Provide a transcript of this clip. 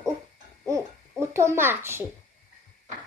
O tomate.